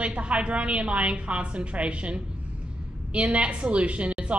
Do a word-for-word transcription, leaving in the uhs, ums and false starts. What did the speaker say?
The hydronium ion concentration in that solution. It's